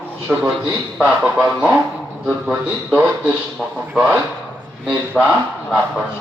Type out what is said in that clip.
সুগতি, পাপকর্ম, দুর্গতি, লোভ, দ্বেষ, মোহ ক্ষয়, নির্বাণ লাভ।